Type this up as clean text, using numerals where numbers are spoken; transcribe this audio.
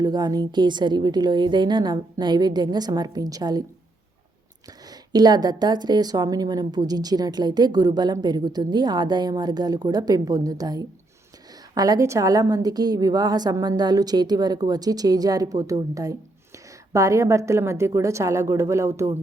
కానీ కేసరి వీటిలో ఏదైనా నైవేద్యంగా సమర్పించాలి. ఇలా దత్తాత్రేయ స్వామిని మనం పూజించినట్లయితే గురుబలం పెరుగుతుంది, ఆదాయ మార్గాలు కూడా పెంపొందుతాయి. అలాగే చాలామందికి వివాహ సంబంధాలు చేతి వరకు వచ్చి చేజారిపోతూ ఉంటాయి. భార్యాభర్తల మధ్య కూడా చాలా గొడవలు అవుతూ ఉంటాయి.